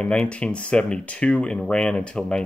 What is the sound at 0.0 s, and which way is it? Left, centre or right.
Speech, left.